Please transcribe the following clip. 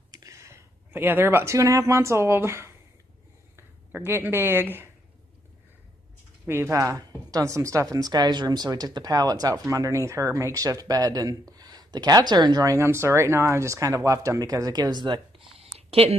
But yeah, they're about 2.5 months old. They're getting big. We've done some stuff in Sky's room, so we took the pallets out from underneath her makeshift bed, and the cats are enjoying them. So right now I've just kind of left them because it gives the kitten.